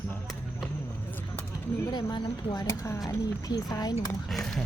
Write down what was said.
หนูไม่ได้มานำผัวเด้อค่ะ อันนี้พี่ชายหนูค่ะ